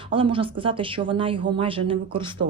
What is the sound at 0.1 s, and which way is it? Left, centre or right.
Speech, centre.